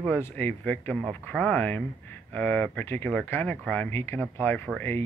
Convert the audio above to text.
Was a victim of crime, a particular kind of crime, he can apply for a